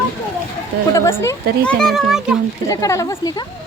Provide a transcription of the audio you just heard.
तर कुठं बसली? तरी त्यानं तो घेऊन फिरत तुझ्या कडाला बसली का?